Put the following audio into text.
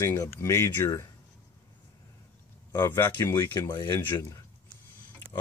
A major vacuum leak in my engine.